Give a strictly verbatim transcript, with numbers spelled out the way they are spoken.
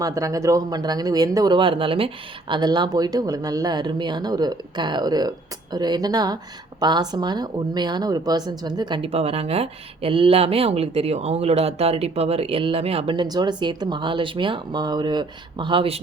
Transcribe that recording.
ஏமாத்துறாங்க, துரோகம் பண்ணுறாங்கன்னு எந்த உறவாக இருந்தாலுமே அதெல்லாம் போயிட்டு உங்களுக்கு நல்ல அருமையான ஒரு க ஒரு ஒரு என்னென்னா பாசமான உண்மையான ஒரு பர்சன்ஸ் வந்து கண்டிப்பாக வராங்க. எல்லாமே அவங்களுக்கு தெரியும். அவங்களோட அத்தாரிட்டி பவர் எல்லாமே அபண்டன்ஸோடு சேர்த்து மகாலட்சுமியாக ம ஒரு மகாவிஷ்ணு.